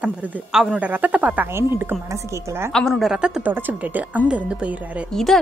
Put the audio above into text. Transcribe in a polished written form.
வருது. அவனோட ரத்தத்தை பார்த்த அயன் ஹெட்டுக்கு மனசு கேட்கல. அவனோட ரத்தத்தை தொடச்சு விட்டுட்டு அங்க இருந்து போயிடுறாரு. இதை.